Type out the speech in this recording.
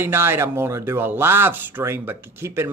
Night, I'm going to do a live stream, but keep in